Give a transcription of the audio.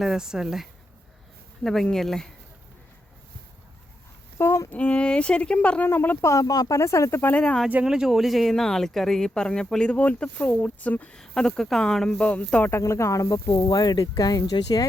നല്ല രസമല്ലേ, നല്ല ഭംഗിയല്ലേ. അപ്പോൾ ശരിക്കും പറഞ്ഞാൽ നമ്മൾ പല സ്ഥലത്ത് പല രാജ്യങ്ങളിൽ ജോലി ചെയ്യുന്ന ആൾക്കാർ ഈ പറഞ്ഞ പോലെ ഇതുപോലത്തെ ഫ്രൂട്ട്സും അതൊക്കെ കാണുമ്പോൾ, തോട്ടങ്ങൾ കാണുമ്പോൾ പോവുക, എടുക്കുക, എൻജോയ് ചെയ്യുക.